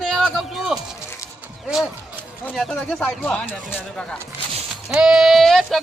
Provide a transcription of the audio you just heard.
નહીં આવે કહું છું. એ હું નેતો લાગે સાઈડમાં. હા, નેતો નેતો કાકા. એ.